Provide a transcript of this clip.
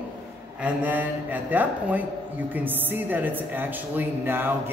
And then at that point, you can see that it's actually now